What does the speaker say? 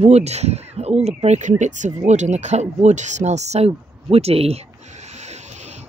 Wood, all the broken bits of wood and the cut wood smells so woody.